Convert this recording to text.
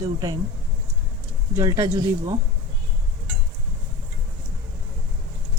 উঠাইম, জলটা জুড়িব।